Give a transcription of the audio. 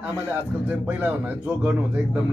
आमाले आजकल चाहिँ पहिला भन्दा जोक गर्नुहुन्छ एकदम।